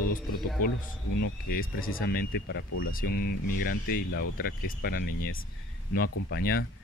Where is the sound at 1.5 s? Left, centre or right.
Left.